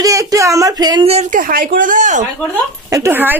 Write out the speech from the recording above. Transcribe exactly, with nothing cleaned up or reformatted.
একটু আমার ফ্রেন্ডদেরকে হাই করে দাও, একটু হাই।